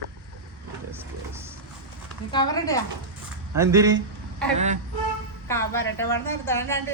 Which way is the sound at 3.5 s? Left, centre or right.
Centre.